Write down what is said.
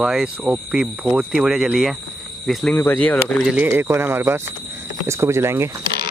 Guys OP बहुत ही बढ़िया जली है, विस्लिंग भी बजी है और रॉकेट भी जली है। एक और है हमारे पास, इसको भी जलाएंगे।